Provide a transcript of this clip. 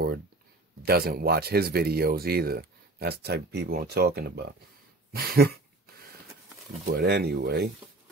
Or doesn't watch his videos either. That's the type of people I'm talking about. But anyway.